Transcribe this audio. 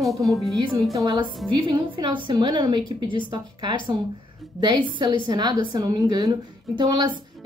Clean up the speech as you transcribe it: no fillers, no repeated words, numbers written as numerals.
Automobilismo, então elas vivem um final de semana numa equipe de Stock Car, são 10 selecionadas, se eu não me engano. Então elas